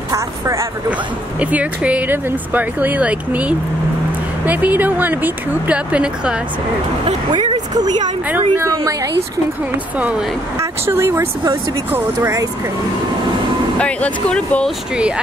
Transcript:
Packed for everyone. If you're creative and sparkly like me, maybe you don't want to be cooped up in a classroom. Where is Kaleah? I'm I don't know, my ice cream cone's falling. Actually, we're supposed to be cold. We're ice cream. All right, let's go to Bowl Street.